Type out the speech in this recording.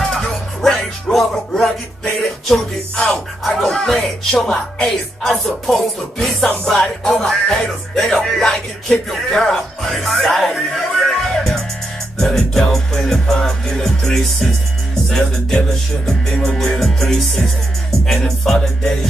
Range Rover, rugged, they choke it out. I go mad, show my ass. I'm supposed to be somebody. All my haters, they don't like it. Keep your girl excited. Let it dope in the pop, did a 360. Sell the dealership, the Beamer with a 360. And then for the day.